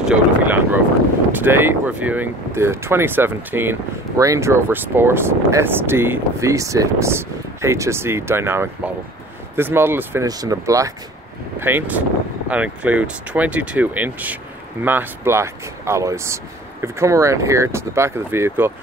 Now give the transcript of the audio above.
Joe Duffy Land Rover. Today we're viewing the 2017 Range Rover Sport SD V6 HSE Dynamic model. This model is finished in a black paint and includes 22-inch matte black alloys. If you come around here to the back of the vehicle,